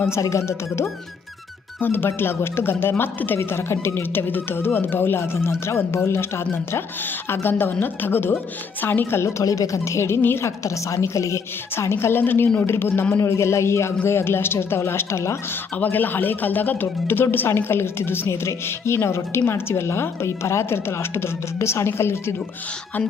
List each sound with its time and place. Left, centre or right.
0.2 s a woman's voice: left
1.8 s speech: left
3.0 s speech: left
3.3 s speech: left
9.4 s a woman's voice: left
11.8 s speech: left
15.8 s speech: left